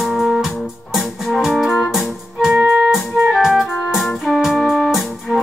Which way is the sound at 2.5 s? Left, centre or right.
Centre.